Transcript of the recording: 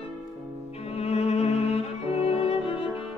(no speech)